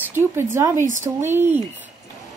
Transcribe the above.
Stupid zombies to leave.